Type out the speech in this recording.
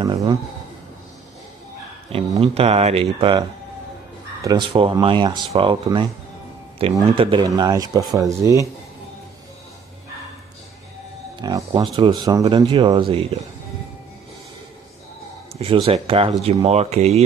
Viu? Tem muita área aí para transformar em asfalto, né? Tem muita drenagem para fazer. É uma construção grandiosa aí, galera. José Carlos de Mock aí,